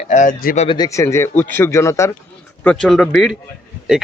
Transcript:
যেভাবে দেখছেন যে উৎসুক জনতার প্রচণ্ড ভিড়।